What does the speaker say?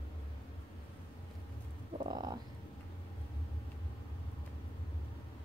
Boah.